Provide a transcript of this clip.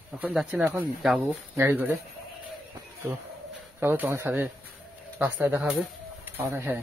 এখন যাচ্ছি না, এখন যাবো গাড়ি করে। তো চলো তোমার সাথে রাস্তায় দেখা হবে। আর হ্যাঁ।